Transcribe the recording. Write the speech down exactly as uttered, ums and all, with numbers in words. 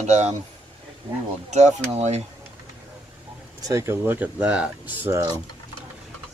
And um, we will definitely take a look at that. So.